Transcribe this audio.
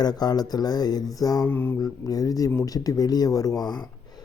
காலத்தில் எக்ஸாம் எழுதி முடிச்சுட்டு வெளியே வருவான்.